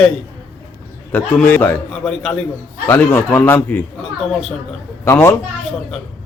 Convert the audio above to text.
এই। তা তুমি কোথায়? আমার বাড়ি কালীগঞ্জ। কালীগঞ্জ। তোমার নাম কি? আমার নাম তমাল সরকার। কামল সরকার।